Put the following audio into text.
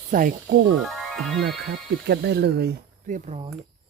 ใส่กุ้ง นะครับ ปิดแก๊สได้เลยเรียบร้อย